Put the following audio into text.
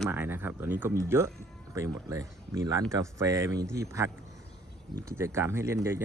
มายนะครับ ตอนนี้ก็มีเยอะไปหมดเลย มีร้านกาแฟ มีที่พัก มีกิจกรรมให้เล่นเยอะแยะ